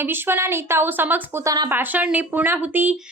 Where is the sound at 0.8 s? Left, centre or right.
Right.